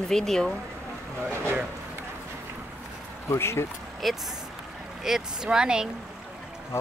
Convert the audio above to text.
Video. Right here. Push it. It's running.